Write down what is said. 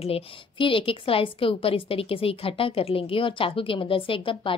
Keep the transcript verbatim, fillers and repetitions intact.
ले। फिर एक एक स्लाइस के ऊपर इस तरीके से इकट्ठा कर लेंगे और चाकू की मदद से एकदम।